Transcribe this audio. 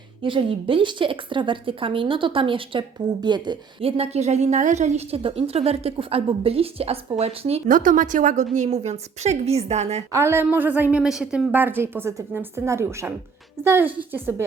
Jeżeli byliście ekstrawertykami, no to tam jeszcze pół biedy. Jednak jeżeli należeliście do introwertyków albo byliście aspołeczni, no to macie łagodniej mówiąc przegwizdane. Ale może zajmiemy się tym bardziej pozytywnym scenariuszem. Znaleźliście sobie